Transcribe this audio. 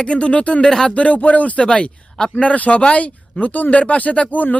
কিন্তু নতুনদের হাত ধরে উপরে উঠছে ভাই। আপনারা সবাই নতুনদের পাশে থাকুন।